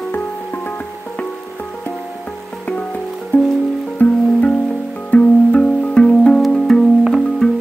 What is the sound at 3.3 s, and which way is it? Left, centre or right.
Music, left.